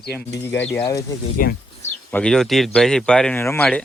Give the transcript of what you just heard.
કેમ બીજી ગાડી આવે છે કે કેમ. બાકી જો તીર્થભાઈ છે પારીને રમાડે.